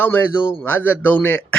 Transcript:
ောက်မယ်ဆို53နဲ့။